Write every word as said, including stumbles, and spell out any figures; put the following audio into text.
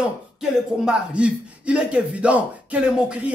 Que le combat arrive. Il est évident que les moqueries.